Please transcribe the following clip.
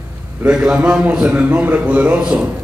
Reclamamos en el nombre poderoso.